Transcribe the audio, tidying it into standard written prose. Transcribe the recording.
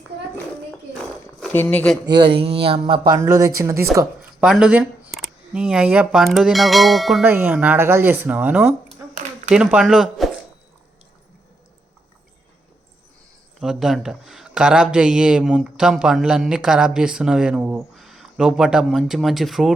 తిన్ని ఇక నీ అమ్మ పండ్లు తెచ్చిన తీసుకో, పండు తిను. నీ అయ్యా పండు తినకోకుండా ఈ నాటకాలు చేస్తున్నావా నువ్వు? తిను పండ్లు. వద్దంట. ఖరాబ్ చెయ్యే, మొత్తం పండ్లన్నీ ఖరాబ్ చేస్తున్నావే నువ్వు. లోపల మంచి మంచి ఫ్రూట్.